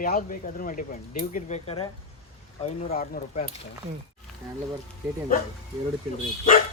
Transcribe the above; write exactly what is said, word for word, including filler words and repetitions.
ಯಾವ್ದು ಬೇಕಾದ್ರೂ multi point. ಡ್ಯೂಕಿದ್ ಬೇಕಾದ್ರೆ ಐನೂರು ಆರ್ನೂರು ರೂಪಾಯಿ ಆಗ್ತದೆ. Handle bar K T M ಎರಡು ಚಿಲ್ಲರೆ.